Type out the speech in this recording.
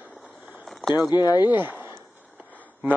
Tem alguém aí?